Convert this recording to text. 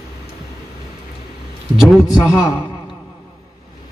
जो उत्साह।